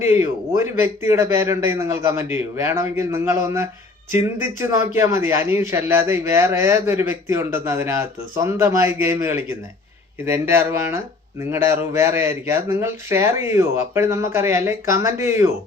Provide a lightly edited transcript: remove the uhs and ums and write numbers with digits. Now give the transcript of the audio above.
ചെയ്യൂ. ഒരു വ്യക്തിയുടെ പേരുണ്ടെങ്കിൽ നിങ്ങൾ കമൻറ്റ് ചെയ്യൂ. വേണമെങ്കിൽ നിങ്ങളൊന്ന് ചിന്തിച്ച് നോക്കിയാൽ മതി, അനീഷ് അല്ലാതെ വേറെ ഏതൊരു വ്യക്തി ഉണ്ടെന്ന് അതിനകത്ത് സ്വന്തമായി ഗെയിം കളിക്കുന്നത്. ഇതെന്റെ അറിവാണ്, നിങ്ങളുടെ അറിവ് വേറെ ആയിരിക്കും. അത് നിങ്ങൾ ഷെയർ ചെയ്യുമോ, അപ്പോഴും നമുക്കറിയാം. അല്ലെങ്കിൽ കമൻറ്റ് ചെയ്യുമോ.